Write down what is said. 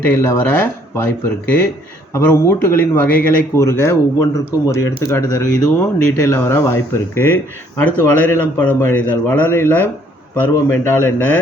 டீட்டெயிலில் வர வாய்ப்பு இருக்குது. அப்புறம் மூட்டுகளின் வகைகளை கூறுக, ஒவ்வொன்றுக்கும் ஒரு எடுத்துக்காட்டு தருக. இதுவும் டீட்டெயிலில் வர வாய்ப்பு இருக்குது. அடுத்து வளரிளம் பருவமடைதல். வளரிளம் பருவம் என்றால் என்ன?